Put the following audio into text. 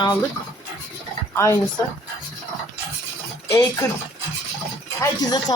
Aldık. Aynısı. E40. Herkese.